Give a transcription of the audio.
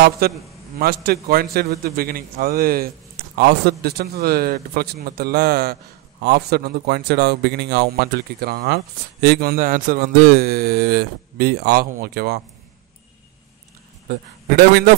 Offset must coincide with beginning. அதாவது offset distance deflection மெத்தடில் offset வந்து கோயின்சைட் ஆகும், பிகினிங் ஆகுமான்னு சொல்லி கேட்குறாங்க. இதுக்கு வந்து ஆன்சர் வந்து பி ஆகும், ஓகேவா? Determine the